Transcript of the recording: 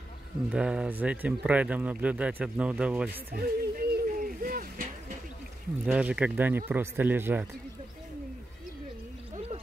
Да, за этим прайдом наблюдать одно удовольствие. Даже когда они просто лежат.